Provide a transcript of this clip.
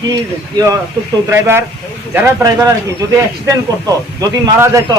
কি টুকটুক ড্রাইভার, যারা ড্রাইভার আর কি, যদি অ্যাক্সিডেন্ট করতো, যদি মারা যেত।